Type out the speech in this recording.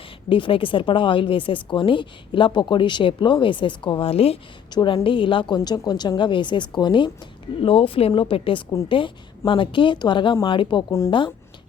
Deep ఫ్రైకి సరిపడా oil వేసేసుకొని ఇలా పకోడీ షేప్లో వేసేసుకోవాలి. చూడండి, ఇలా కొంచెం కొంచెంగా వేసేసుకొని లో ఫ్లేమ్లో పెట్టేసుకుంటే మనకి త్వరగా మాడిపోకుండా.